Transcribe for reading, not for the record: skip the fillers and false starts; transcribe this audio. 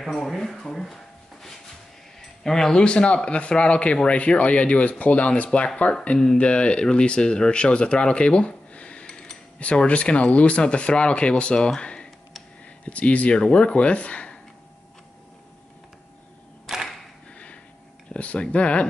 Come over here, over here. And we're going to loosen up the throttle cable right here. All you got to do is pull down this black part and it releases, or it shows the throttle cable. So we're just going to loosen up the throttle cable so it's easier to work with. Just like that.